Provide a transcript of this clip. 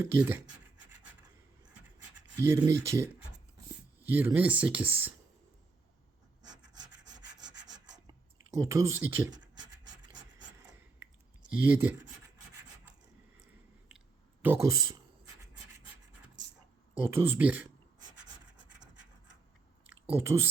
7, 22, 28, 32, 7, 9, 31, 30.